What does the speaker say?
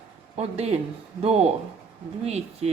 1 до 200.